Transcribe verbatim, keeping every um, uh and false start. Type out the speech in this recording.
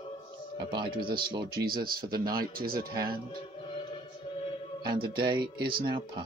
Abide with us, Lord Jesus, for the night is at hand, and the day is now past.